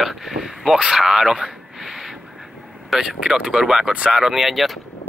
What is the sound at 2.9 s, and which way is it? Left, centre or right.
Speech, centre.